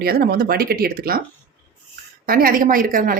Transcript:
முடியாது. நம்ம வந்து வடிகட்டி எடுத்துக்கலாம். தண்ணி அதிகமாக இருக்கிறதுனால.